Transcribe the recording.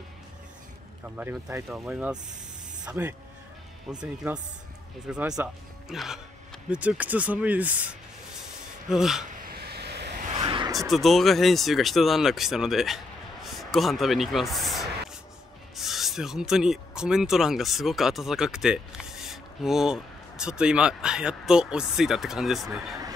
頑張りたいと思います。寒い。温泉行きます。お疲れ様でした。めちゃくちゃ寒いです。ちょっと動画編集が一段落したので、ご飯食べに行きます。そして本当にコメント欄がすごく温かくて、もうちょっと今やっと落ち着いたって感じですね。